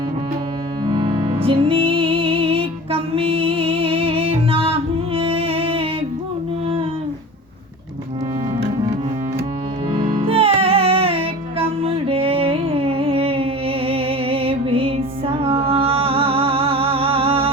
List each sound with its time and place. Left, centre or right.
0.9 s music: centre
9.9 s music: right